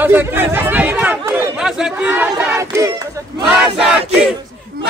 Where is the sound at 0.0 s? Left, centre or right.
Centre.